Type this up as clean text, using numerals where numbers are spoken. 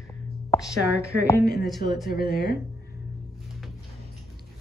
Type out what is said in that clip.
Shower curtain and the toilet's over there.